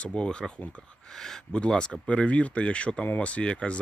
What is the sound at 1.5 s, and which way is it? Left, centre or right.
Speech, centre.